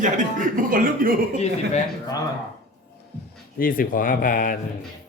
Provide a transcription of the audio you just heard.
อย่าดิกูขนลุกอยู่ 20แบงค์ 20ขอ5,000